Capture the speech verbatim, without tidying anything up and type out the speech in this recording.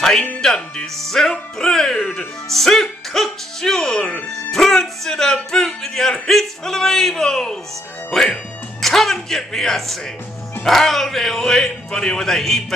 Fine dandy, so proud, so cocksure, prancing about with your heads full of eyeballs. Well, come and get me, I say. I'll be waiting for you with a heap.